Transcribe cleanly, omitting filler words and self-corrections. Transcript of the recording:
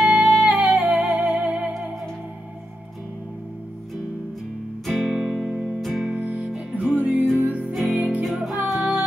And who do you think you are?